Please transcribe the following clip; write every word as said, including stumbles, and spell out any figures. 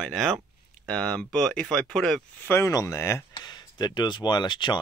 Right now, um, but if I put a phone on there that does wireless charge.